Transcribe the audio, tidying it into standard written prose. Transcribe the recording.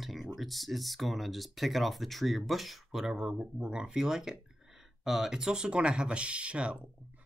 It's going to just pick it off the tree or bush, whatever we're going to feel like it. It's also going to have a shell.